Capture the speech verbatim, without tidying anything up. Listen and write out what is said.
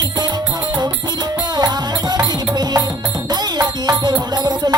சிரிப்பும் பொன் சிரிப்போ ஆனந்த சிரிப்பு. நல்ல தீர்ப்பு உலகம்.